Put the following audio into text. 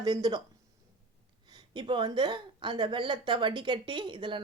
வெந்துடும். இப்போ வந்து அந்த வெல்லத்தை வடிகட்டி இதில்.